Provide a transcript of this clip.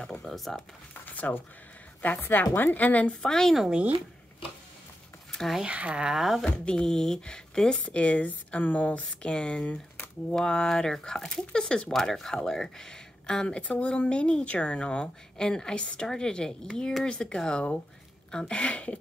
Double those up. So that's that one. And then finally, I have this is a Moleskine watercolor. I think this is watercolor. It's a little mini journal, and I started it years ago.